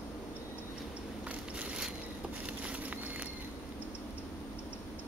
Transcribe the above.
(no speech)